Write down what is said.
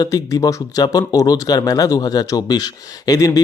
দিবস উদযাপন ও রোজগার মেলা 2024। এদিন।